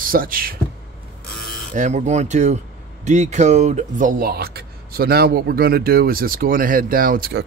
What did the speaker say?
Such. And we're going to decode the lock. So now what we're going to do is it's going ahead now. It's